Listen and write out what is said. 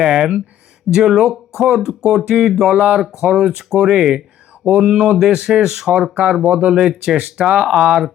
যে লক্ষ কোটি ডলার খরচ করে অন্য দেশের সরকার বদলের চেষ্টা আর